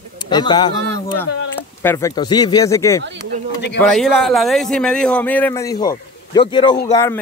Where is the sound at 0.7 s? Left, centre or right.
Right.